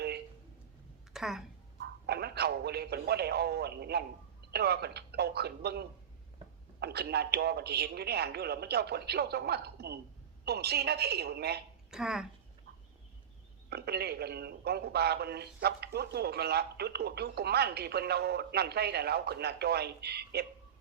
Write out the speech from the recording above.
เลย ค่ะ อันมันเข้าก็เลยเพิ่นบ่ได้เอาอันนั่นแต่ว่าเพิ่นเอาขึ้นเบิ่ง อันขึ้นหน้าจอมันสิเห็นอยู่ในหันอยู่แล้วมันเจ้าเพิ่นเราส่งมาทุ่ม 4 นาทีพุ่นแหม ค่ะ มันเป็นเลขกันของครูบาเพิ่นรับจุดธูปมันละจุดธูปอยู่กุมารที่เพิ่นเอานั่นใส่นั่นล่ะเอาขึ้นหน้าจอให้เอฟ